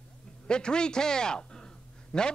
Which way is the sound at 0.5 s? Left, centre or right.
Left.